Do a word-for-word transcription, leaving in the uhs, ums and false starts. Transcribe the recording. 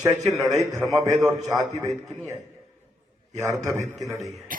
पक्षाची लढाई धर्मभेद और जाति भेद की नहीं है, ये अर्थभेद की लढाई है.